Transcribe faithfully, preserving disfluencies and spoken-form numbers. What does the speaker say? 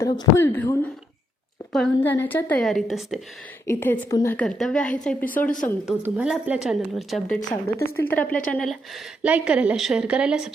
फुल भिवून पळून जाण्याच्या तयारीत असते. इथेच पुन्हा कर्तव्य आहेच एपिसोड संपतो. तुम्हाला आपल्या चॅनलवरचे अपडेट्स आवडत असतील तर आपल्या चॅनलला लाईक करायला, शेअर करायला.